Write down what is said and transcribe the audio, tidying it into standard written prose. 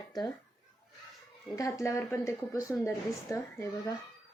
घातल्यावर पण ते खूपच सुंदर दिसतं. हे बघा.